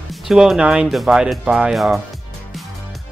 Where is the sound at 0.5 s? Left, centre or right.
Centre.